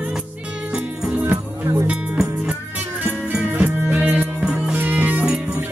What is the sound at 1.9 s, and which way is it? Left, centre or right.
Music, centre.